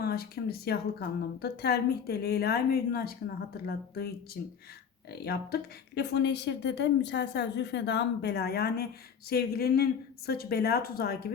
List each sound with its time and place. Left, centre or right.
0.0 s a woman's voice: left